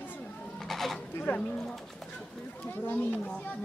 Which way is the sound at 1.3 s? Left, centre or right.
Left.